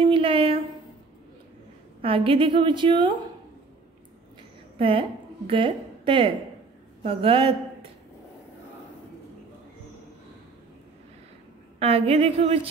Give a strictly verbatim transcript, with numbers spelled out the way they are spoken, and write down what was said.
मिलाया। आगे देखो बच्चों, भ ग त भगत। आगे देखो बच्चों।